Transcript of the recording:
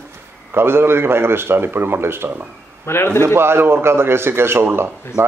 കവിതകൾ എനിക്ക് ഭയങ്കര ഇഷ്ടമാണ്, ഇപ്പോഴും വളരെ ഇഷ്ടമാണ്. ഇന്നിപ്പോൾ ആരും ഓർക്കാത്ത KC Kesava Pillai.